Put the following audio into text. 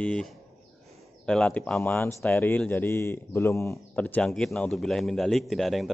Relatif aman, steril, jadi belum terjangkit, naudzubillah min dzalik, tidak ada yang